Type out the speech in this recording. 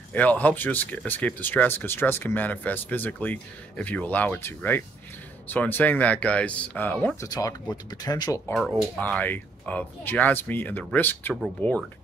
It helps you escape the stress, because stress can manifest physically if you allow it to, right? So in saying that, guys, I wanted to talk about the potential ROI of Jasmy and the risk to reward.